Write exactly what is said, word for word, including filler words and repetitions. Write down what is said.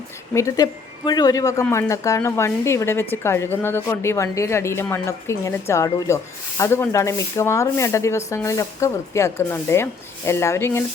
മുറ്റത്ത് എപ്പോഴും ഒരു വക മണ്ണ്, കാരണം വണ്ടി ഇവിടെ വെച്ച് കഴുകുന്നത് കൊണ്ട് ഈ വണ്ടിയുടെ അടിയിൽ മണ്ണൊക്കെ ഇങ്ങനെ ചാടുമല്ലോ. അതുകൊണ്ടാണ് മിക്കവാറും ഇട ദിവസങ്ങളിലൊക്കെ വൃത്തിയാക്കുന്നുണ്ട്. എല്ലാവരും ഇങ്ങനെ.